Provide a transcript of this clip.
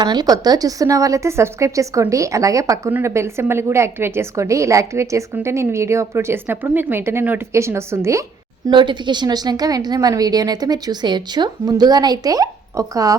Channel కొత్తగా చూస్తున్న వాళ్ళైతే సబ్స్క్రైబ్ చేసుకోండి. అలాగే పక్కనున్న బెల్ సింబల్ కూడా యాక్టివేట్ చేసుకోండి. ఇలా యాక్టివేట్ చేసుకుంటే నేను వీడియో అప్లోడ్ చేసినప్పుడు మీకు వెంటనే నోటిఫికేషన్ వస్తుంది. నోటిఫికేషన్ వచ్చినాక వెంటనే మన వీడియోని అయితే మీరు చూసేయొచ్చు. ముందుగానైతే ఒక